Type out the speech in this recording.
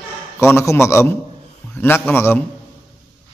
Con nó không mặc ấm, nhắc nó mặc ấm.